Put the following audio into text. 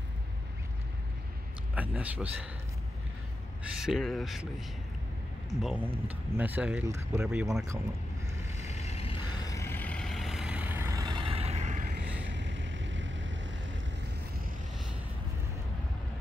And this was seriously bombed, missiled, whatever you want to call it.